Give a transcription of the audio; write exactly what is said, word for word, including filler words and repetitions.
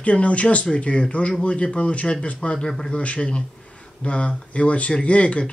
Активно участвуете, тоже будете получать бесплатное приглашение. Да. И вот Сергей,